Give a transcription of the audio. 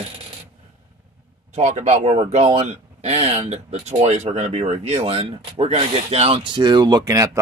Talk about where we're going and the toys we're going to be reviewing. We're going to get down to looking at the